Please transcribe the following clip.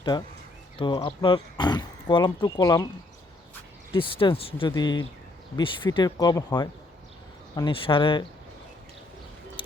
তো আপনার column two column distance যদি 20 ফিটের কম হয়, মানে সাড়ে